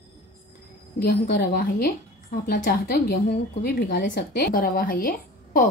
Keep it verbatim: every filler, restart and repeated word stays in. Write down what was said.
गेहूं का रवा है ये, आप लोग चाहे तो गेहूं को भी भिगा ले सकते हैं। का रवा है ये।